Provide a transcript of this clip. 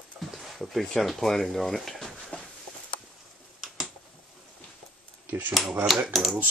I've been kind of planning on it. Guess you know how that goes.